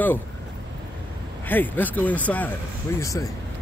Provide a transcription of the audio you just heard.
So, hey, let's go inside. What do you say?